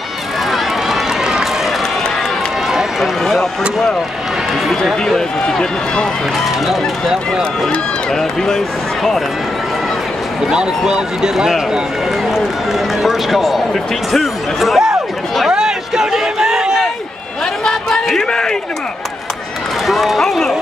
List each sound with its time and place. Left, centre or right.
0.5 s run: centre
2.7 s run: centre
5.5 s speech: centre
6.4 s a man's voice: centre
10.9 s a man's voice: centre
15.5 s a sound: centre
17.6 s a sound: centre
19.9 s a man's voice: centre